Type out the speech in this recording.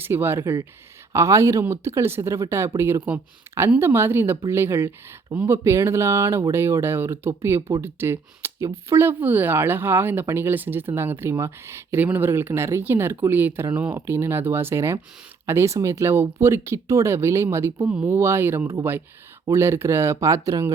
செய்வார்கள். 1000 முத்துக்களை சிதறவிட்டா எப்படி இருக்கும்? அந்த மாதிரி இந்த பிள்ளைகள் ரொம்ப பேணுதலான உடையோட ஒரு தொப்பியை போட்டுட்டு எவ்வளவு அழகாக இந்த பணிகளை செஞ்சு தந்தாங்க தெரியுமா? இறைவன் அவர்களுக்கு நிறைய நற்கூலியை தரணும் அப்படின்னு நான் துவா செய்கிறேன். அதே சமயத்தில் ஒவ்வொரு கிட்டோட விலை மதிப்பும் 3000 ரூபாய். உள்ளே இருக்கிற பாத்திரங்கள்.